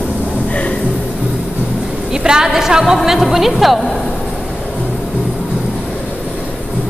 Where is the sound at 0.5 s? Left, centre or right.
Left.